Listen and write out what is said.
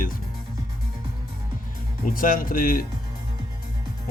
У центрі.